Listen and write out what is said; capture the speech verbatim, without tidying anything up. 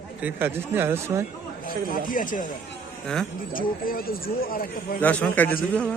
Ticket কাটিস নি আসার সময়? কাঠি আছে দাদা। হ্যাঁ, কিন্তু জোকে হয়তো জো আর একটা যাওয়ার সময় কাটিয়ে দিবি আবার।